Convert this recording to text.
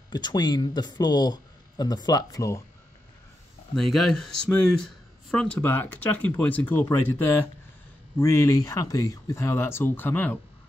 between the floor and the flat floor. And there you go, smooth, front to back, jacking points incorporated there. Really happy with how that's all come out.